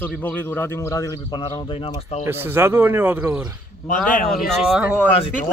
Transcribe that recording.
Bi mogli da uradimo, uradili bi, pa naravno da i nama stalo. Jeste zadovoljni odgovorom? Ma ne, oni će, pazite,